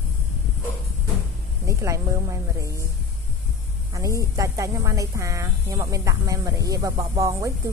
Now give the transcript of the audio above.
នេះកន្លែងមើល memory អានេះដាច់ដាច់ហ្នឹងបានន័យថាខ្ញុំអត់មានដាក់ memory ទេបើបោះបងវិញគឺ។